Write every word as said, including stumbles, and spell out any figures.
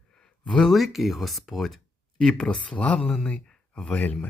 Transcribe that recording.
Великий Господь і прославлений вельми.